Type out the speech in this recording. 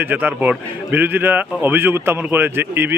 জেতার পর বিরোধীরা অভিযোগ উত্থাপন করে যে।